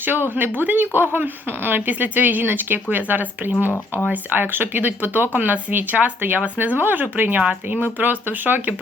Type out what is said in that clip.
Що не буде нікого після цієї жіночки, яку я зараз прийму. Ось, а якщо підуть потоком на свій час, то я вас не зможу прийняти. І ми просто в шокі.